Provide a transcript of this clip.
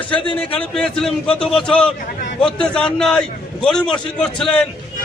সেদিন এখানে পেয়েছিলেন, গত বছর করতে যান নাই, গড়িমসি করছিলেন।